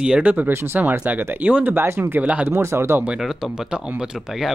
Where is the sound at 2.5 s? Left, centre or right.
Right.